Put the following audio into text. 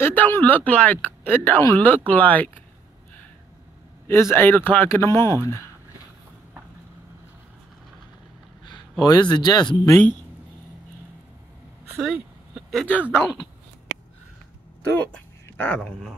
It don't look like it's 8 o'clock in the morning. Or is it just me? See, it just don't do it. I don't know.